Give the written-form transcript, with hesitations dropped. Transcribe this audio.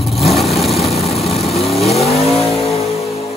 (no speech)